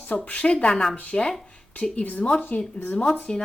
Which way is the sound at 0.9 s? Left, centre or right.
Left.